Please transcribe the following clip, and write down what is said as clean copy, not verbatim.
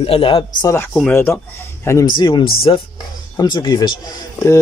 الالعاب صالحكم هذا، يعني مزيون بزاف، فهمتوا كيفاش.